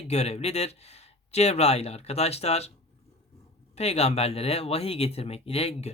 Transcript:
Görevlidir. Cebrail arkadaşlar peygamberlere vahiy getirmek ile görevlidir.